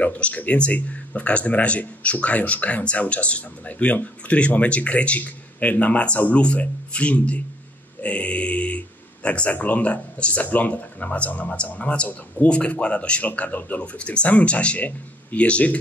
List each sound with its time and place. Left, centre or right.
0.0 s speech: left
13.9 s speech: left